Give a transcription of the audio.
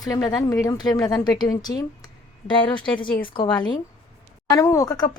ఫ్లేమ్లో కానీ మీడియం ఫ్లేమ్లో కానీ పెట్టి ఉంచి డ్రై రోస్ట్ అయితే చేసుకోవాలి. మనము ఒక కప్పు.